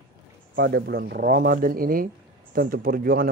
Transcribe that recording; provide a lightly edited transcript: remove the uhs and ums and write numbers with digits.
Pada bulan Ramadan ini tentu perjuangan.